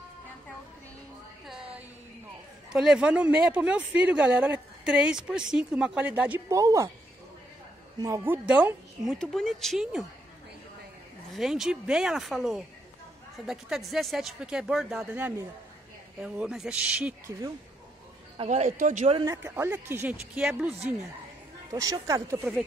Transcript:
Tem até o 39. Tô levando meia pro meu filho, galera. Olha, 3 por 5, uma qualidade boa. Um algodão muito bonitinho. Vende bem, ela falou. Essa daqui tá 17 porque é bordada, né, amiga? É, mas é chique, viu? Agora, eu tô de olho na... Olha aqui, gente, que é blusinha. Tô chocada, tô aproveitando.